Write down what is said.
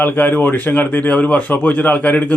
ആൾക്കാർ ഓഡിഷൻ നടത്തിയിട്ട് അവർ വർക്ക്ഷോപ്പ് വെച്ചിട്ട് ആൾക്കാർ എടുക്കുന്ന.